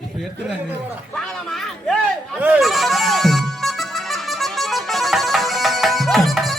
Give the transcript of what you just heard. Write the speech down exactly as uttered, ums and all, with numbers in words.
இப்ப எடுத்துறாங்க. வாங்கலாமா? ஏய். ஏய்.